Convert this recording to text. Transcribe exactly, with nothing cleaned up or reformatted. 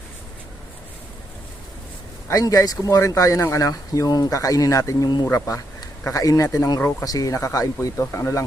Ayun guys, kumuha rin tayo ng ano, yung kakainin natin yung mura pa. Kakainin natin ang raw kasi nakakain po ito. Ano lang,